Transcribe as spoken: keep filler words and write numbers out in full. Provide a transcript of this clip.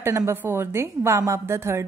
Chapter number four the warm up the third.